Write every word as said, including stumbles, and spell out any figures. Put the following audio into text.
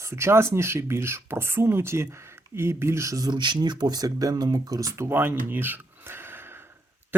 Сучасніші, більш просунуті і більш зручні в повсякденному користуванні, ніж.